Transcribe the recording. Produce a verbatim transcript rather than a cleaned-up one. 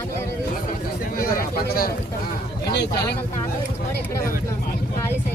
తాతల నుంచి కూడా ఇక్కడే ఉంటున్నాం సార్. ఖాళీ.